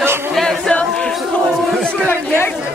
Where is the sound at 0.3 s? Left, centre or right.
Centre.